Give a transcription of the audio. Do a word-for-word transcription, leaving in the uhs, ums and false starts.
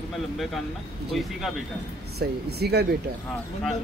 में लंबे कान में, वो इसी का बेटा है। सही है, इसी का बेटा है। हाँ।